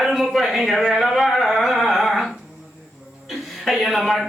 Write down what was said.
முப்ப எங்க வேலவா ஐயா நம்ம.